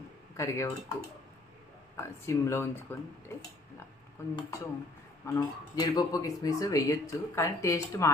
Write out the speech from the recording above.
కరిగే వరకు సిమ్లో ఉంచుకుంటే ఇలా కొంచెం మనం జీడిపప్పు కిస్మిస్ వేయచ్చు, కానీ టేస్ట్.